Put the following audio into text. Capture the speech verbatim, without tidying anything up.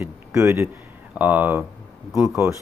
Good uh, glucose.